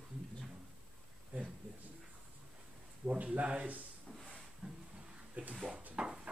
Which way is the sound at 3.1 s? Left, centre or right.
Right.